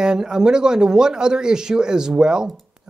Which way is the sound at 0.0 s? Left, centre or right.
Centre.